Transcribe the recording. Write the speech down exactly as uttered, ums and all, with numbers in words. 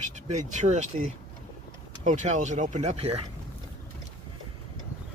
Big touristy hotels that opened up here.